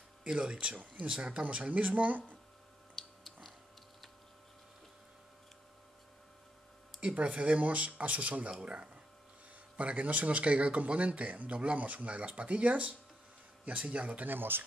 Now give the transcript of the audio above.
Y lo dicho, insertamos el mismo y procedemos a su soldadura. Para que no se nos caiga el componente, doblamos una de las patillas y así ya lo tenemos.